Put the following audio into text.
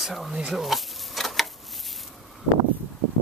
Sat on these little.